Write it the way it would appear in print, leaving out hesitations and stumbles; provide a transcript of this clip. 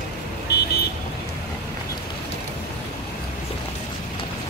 (no speech)